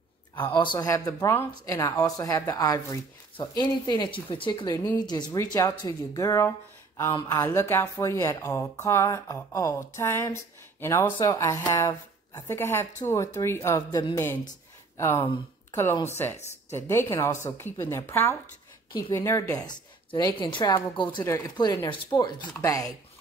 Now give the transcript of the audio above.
I also have the bronze and I also have the ivory. So anything that you particularly need, just reach out to your girl. I look out for you at all times. And also I think I have 2 or 3 of the men's cologne sets that they can also keep in their pouch, keep in their desk. So they can travel, go to their, put in their sports bag.